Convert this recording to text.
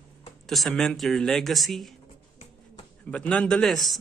to cement your legacy. But nonetheless,